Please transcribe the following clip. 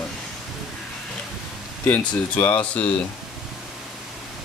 电池主要是。